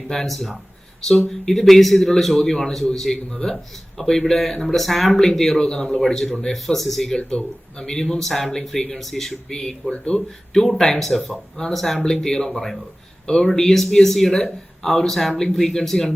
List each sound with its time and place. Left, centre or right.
0.1 s a man's voice: centre
3.3 s a man's voice: centre
5.5 s a man's voice: left
7.2 s a man's voice: centre
9.9 s speech: left
10.5 s a man's voice: centre
13.2 s speech: centre
13.5 s a man's voice: centre